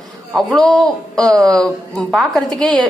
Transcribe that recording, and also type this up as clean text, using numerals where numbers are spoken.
அவ்வளோ பார்க்கறதுக்கே.